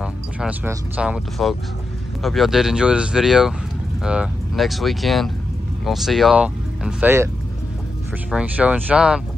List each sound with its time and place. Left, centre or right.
0.0 s speech: centre
8.3 s speech: centre